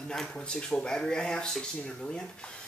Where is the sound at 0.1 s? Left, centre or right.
Centre.